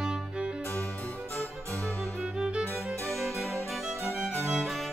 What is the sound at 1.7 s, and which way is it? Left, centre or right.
Music, left.